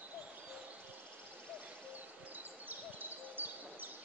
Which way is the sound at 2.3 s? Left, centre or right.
Right.